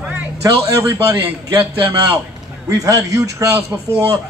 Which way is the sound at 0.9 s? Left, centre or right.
Right.